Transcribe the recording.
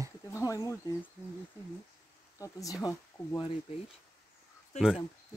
Câteva mai multe strânge fumul. Toată ziua coboară pe aici. Stai seama.